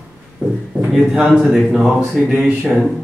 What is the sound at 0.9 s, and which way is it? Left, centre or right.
Speech, centre.